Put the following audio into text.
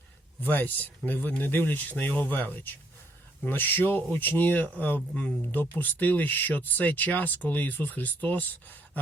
Весь, не дивлячись на його велич. На що учні допустили, що це час, коли Ісус Христос